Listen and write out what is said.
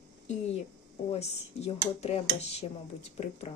І ось його треба ще, мабуть, приправити.